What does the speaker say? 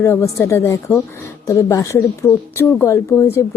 অবস্থাটা দেখো। তবে বাসরে প্রচুর গল্প হয়েছে।